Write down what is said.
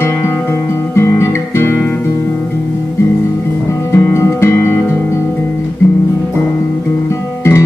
(no speech)